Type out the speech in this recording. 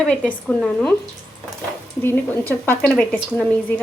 పెట్టేసుకున్నాను. దీన్ని కొంచెం పక్కన పెట్టేసుకుందాం ఈజీగా.